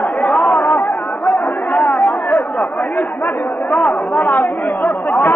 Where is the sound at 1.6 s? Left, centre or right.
Centre.